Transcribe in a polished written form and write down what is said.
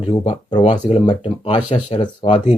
രൂപ പ്രവാസികളും മറ്റും ആശാ ശരത് സ്വാധീന.